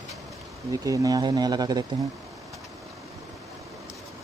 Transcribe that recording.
देखिए नया है, नया लगा के देखते हैं।